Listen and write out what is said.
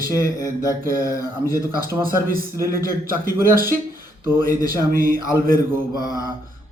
দেখ, আমি যেহেতু customer service related চাকরি করে আসছি, তো এই দেশে আমি আলবেরগো বা